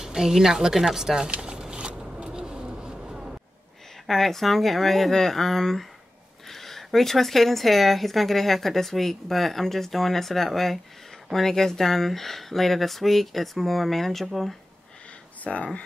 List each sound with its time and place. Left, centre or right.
0.0 s a woman's voice: centre
1.3 s a sound: right
2.1 s vehicle: centre
4.1 s a woman's voice: centre
15.4 s speech: left